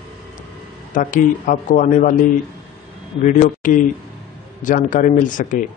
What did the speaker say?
ताकि आपको आने वाली वीडियो की जानकारी मिल सके।